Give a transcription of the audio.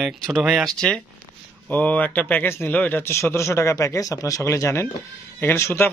ছোট ভাই আসছে, ও একটা প্যাকেজ নিল, এটা হচ্ছে 1700 টাকা প্যাকেজ, আপনারা সকলে জানেন। এখানে সুতা।